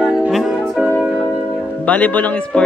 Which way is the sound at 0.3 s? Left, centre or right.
Centre.